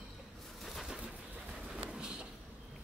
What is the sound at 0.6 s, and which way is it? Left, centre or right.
Pigeon, centre.